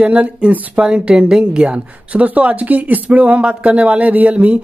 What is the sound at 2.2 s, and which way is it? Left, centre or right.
Speech, right.